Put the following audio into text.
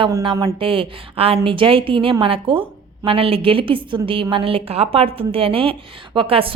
ఉన్నామంటే ఆ నిజాయితీనే మనల్ని గెలిపిస్తుంది, మనల్ని కాపాడుతుంది అనే ఒక.